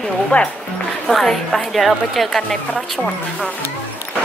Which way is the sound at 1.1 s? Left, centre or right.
Centre.